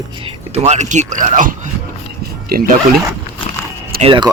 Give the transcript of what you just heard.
তোমার কি, দাঁড়াও ট্রেনটা খুলি। এই দেখো।